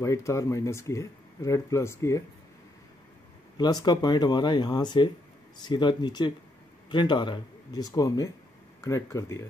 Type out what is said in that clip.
White तार minus की है, रेड प्लस की है। प्लस का पॉइंट हमारा यहाँ से सीधा नीचे प्रिंट आ रहा है, जिसको हमने कनेक्ट कर दिया है।